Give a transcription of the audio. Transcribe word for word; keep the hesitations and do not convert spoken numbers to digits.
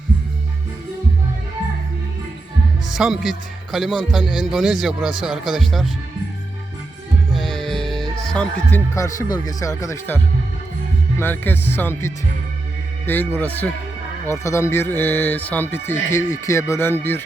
Sampit, Kalimantan, Endonezya burası arkadaşlar. Ee, Sampit'in karşı bölgesi arkadaşlar. Merkez Sampit değil burası. Ortadan bir e, Sampit'i iki, ikiye bölen bir.